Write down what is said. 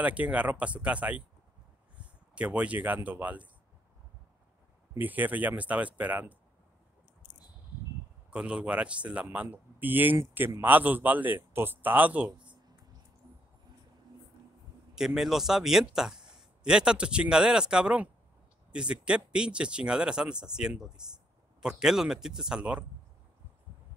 Cada quien agarró para su casa ahí. Que voy llegando, vale. Mi jefe ya me estaba esperando. Con los guaraches en la mano. Bien quemados, vale. Tostados. Que me los avienta. Y ahí están tus chingaderas, cabrón. Dice, ¿qué pinches chingaderas andas haciendo? Dice. ¿Por qué los metiste al horno?